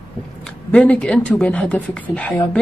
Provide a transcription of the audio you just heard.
بينك أنت وبين هدفك في الحياة.